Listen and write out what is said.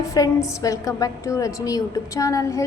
Friends, welcome back to Rajani YouTube channel.